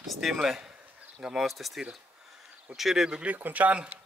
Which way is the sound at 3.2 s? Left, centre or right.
Right.